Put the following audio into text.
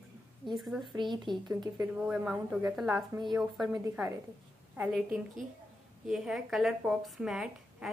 ये इसके साथ फ्री थी क्योंकि फिर वो अमाउंट हो गया था लास्ट में, ये ऑफर में दिखा रहे थे L18 की। ये है colour pops mat.